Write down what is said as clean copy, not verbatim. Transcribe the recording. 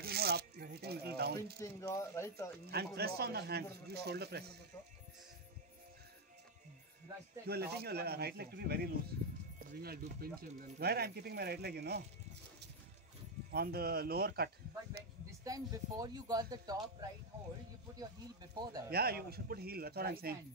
Little more up, you're hitting little down. Pinching right. And press on the hands, use shoulder press. You are letting your right leg to be very loose. I think I'll do pinch and then. Where I'm keeping my right leg, you know, on the lower cut. But this time before you got the top right hold, you put your heel before that. Yeah, you should put heel. That's what I'm saying.